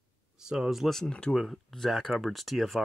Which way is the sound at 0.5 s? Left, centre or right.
Centre.